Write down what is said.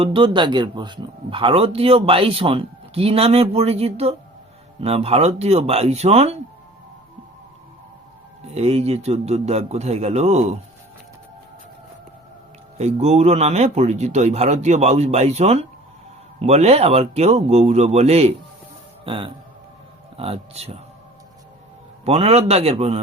14 দাগের প্রশ্ন, ভারতীয় বাইসন কি নামে পরিচিত? না ভারতীয় বাইসন, এই যে 14 দাগ কোথায় গেল, এই গৌর নামে পরিচিত। এই ভারতীয় বাইসন বলে, আবার কেউ গৌর বলে। হ্যাঁ, আচ্ছা, 15 দাগের প্রশ্ন।